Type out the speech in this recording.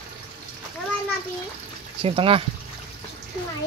Sing tengah.